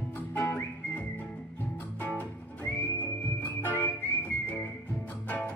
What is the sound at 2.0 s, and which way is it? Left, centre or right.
Music, left.